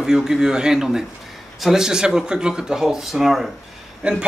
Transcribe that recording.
Will give you a hand on that. So let's just have a quick look at the whole scenario. In